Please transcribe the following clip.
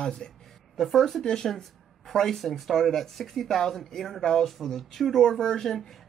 The first edition's pricing started at $60,800 for the two-door version.